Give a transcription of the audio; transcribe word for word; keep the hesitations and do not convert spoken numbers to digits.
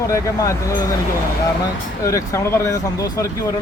കുറേയൊക്കെ മാറ്റങ്ങൾ വരുമെന്ന് എനിക്ക് തോന്നുന്നത്. കാരണം ഒരു എക്സാമ്പിൾ പറഞ്ഞു കഴിഞ്ഞാൽ സന്തോഷ് വർക്കി ഓരോ.